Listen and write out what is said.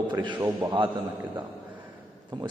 Прийшов, багато накидав. Тому